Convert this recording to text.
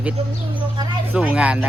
วิต สู้งานนะ